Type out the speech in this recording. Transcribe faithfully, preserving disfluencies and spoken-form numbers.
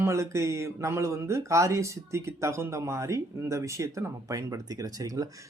நம்மளுக்கு நம்மளை வந்து காரிய சித்திக்கு தகுந்த மாதிரி இந்த விஷயத்தை நம்ம பயன்படுத்திக்கிறோம், சரிங்களா?